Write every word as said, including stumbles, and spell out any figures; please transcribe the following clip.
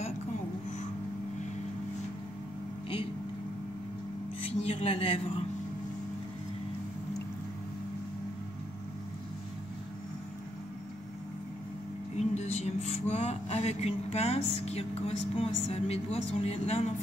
Qu'en haut. Et finir la lèvre. Une deuxième fois avec une pince qui correspond à ça. Mes doigts sont l'un en